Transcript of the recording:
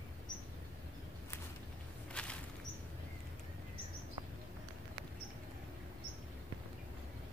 (no speech)